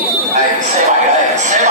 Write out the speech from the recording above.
Đây, C7 đây, C7.